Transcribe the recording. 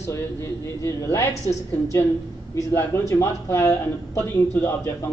So they relax this conjoint with Lagrange multiplier and put into the object function.